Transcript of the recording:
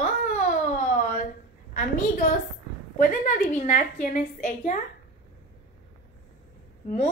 Oh, amigos, ¿pueden adivinar quién es ella?